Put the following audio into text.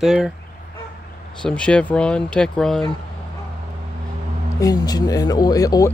There, some Chevron, Techron engine and oil.